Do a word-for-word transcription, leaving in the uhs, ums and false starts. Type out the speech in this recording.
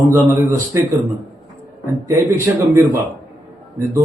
जाणारे रस्ते करणं आणि त्यापेक्षा गंभीर बाब म्हणजे दोन.